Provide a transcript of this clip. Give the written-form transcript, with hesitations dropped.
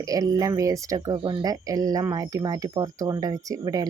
എല്ലാം വേസ്റ്റൊക്കെ കൊണ്ട് എല്ലാം മാറ്റി മാറ്റി പുറത്ത് കൊണ്ട് വെച്ച് ഇവിടെ.